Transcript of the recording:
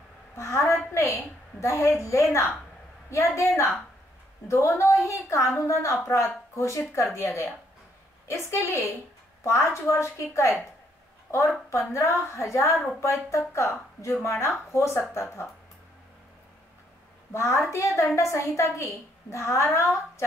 भारत में दहेज लेना या देना दोनों ही कानूनन अपराध घोषित कर दिया गया। इसके लिए 5 वर्ष की कैद और 15,000 रुपए तक का जुर्माना हो सकता था। भारतीय दंड संहिता की धारा।